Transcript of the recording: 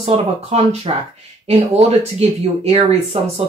Sort of a contract in order to give you Aries some sort